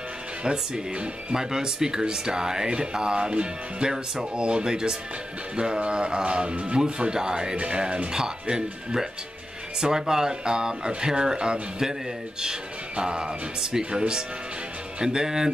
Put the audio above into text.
Let's see, my Bose speakers died. They were so old, the woofer died and popped and ripped. So I bought a pair of vintage speakers, and then